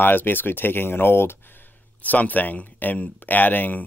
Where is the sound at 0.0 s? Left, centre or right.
Left.